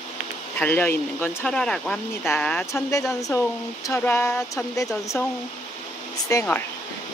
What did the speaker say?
달려있는 건 철화라고 합니다. 천대전송 철화, 천대전송 쌩얼.